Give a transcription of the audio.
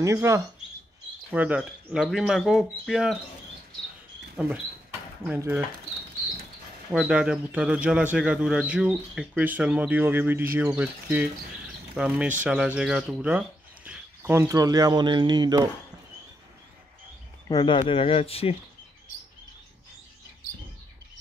Anni fa. Guardate, la prima coppia, vabbè, mentre guardate, ha buttato già la segatura giù e questo è il motivo che vi dicevo perché va messa la segatura. Controlliamo nel nido, guardate ragazzi.